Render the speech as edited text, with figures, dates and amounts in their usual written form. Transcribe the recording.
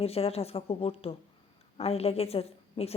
मिरच्याचा ठसका खूप उठतो. आणि लगेचच मिक्सर.